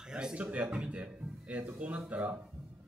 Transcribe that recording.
はい、ちょっとやってみて。こうなったら。